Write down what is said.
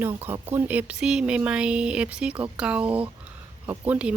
น้องขอบคุณ FC ใหม่ๆ FC เก่าๆ ขอบคุณที่